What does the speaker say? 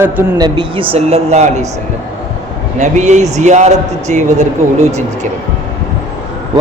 நபியி ஸல்லல்லாஹு அலைஹி வஸல்லம், நபியை ஜியாரத்து செய்வதற்கு உழு செஞ்சுக்கிறது.